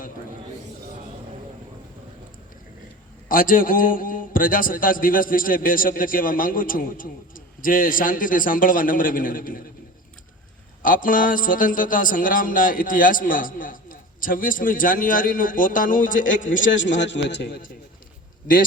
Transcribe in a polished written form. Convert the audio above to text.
આજે હું પ્રજાસત્તાક દિવસ વિશે બે શબ્દ કહેવા માંગુ છું, જે શાંતિથી સાંભળવા નમ્ર વિનંતી. આપણા સ્વતંત્રતા સંગ્રામના ઇતિહાસમાં 26મી જાન્યુઆરીનું પોતાનું જ એક વિશેષ મહત્વ છે. દેશ.